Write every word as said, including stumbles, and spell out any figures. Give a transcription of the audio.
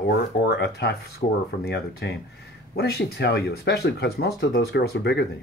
Or, or a tough scorer from the other team. What does she tell you, especially because most of those girls are bigger than you?